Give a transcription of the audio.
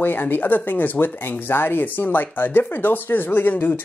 And the other thing is with anxiety, it seemed like different dosages really didn't do